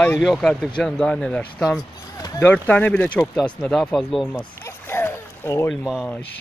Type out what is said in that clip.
Hayır yok artık canım, daha neler. Tam 4 tane bile çoktu aslında, daha fazla olmaz. Olmaz.